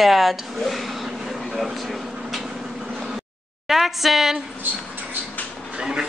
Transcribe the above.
Dad. Jackson. Coming.